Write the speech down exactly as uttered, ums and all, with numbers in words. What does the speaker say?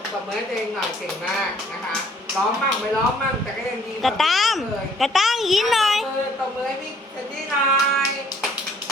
ตบมือให้ตัวเองหน่อยเก่งมากนะคะร้องมั่งไม่ร้องมั่งแต่ก็ยังดี กระตามกระตั้งยิ้มหน่อย ตบมือตบมือให้พี่แคนดี้หน่อย